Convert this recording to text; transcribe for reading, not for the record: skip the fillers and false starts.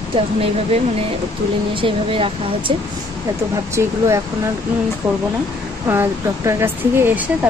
তো এখন এইভাবে মানে তুলে নিয়ে এসে এইভাবে রাখা হচ্ছে। তো ভাবছি এগুলো এখন আর করবো না, ডক্টরের কাছ থেকে এসে।